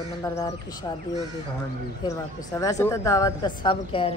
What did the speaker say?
नंबरदार की शादी होगी। हाँ जी। फिर वापस। वैसे तो दावत का सब कह रहे।